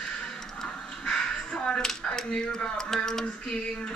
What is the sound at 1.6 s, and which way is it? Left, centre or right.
Speech, centre.